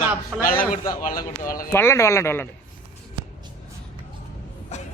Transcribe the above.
വെള്ളം കൊടുത്ത, വെള്ളം കൊടുത്ത, വെള്ളം. വെള്ളമുണ്ട്, വെള്ളമുണ്ട്, വെള്ളമുണ്ട്.